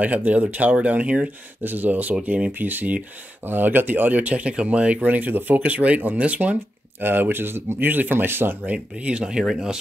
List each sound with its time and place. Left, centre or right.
0.0 s speech: right
7.0 s speech: right
8.6 s speech: centre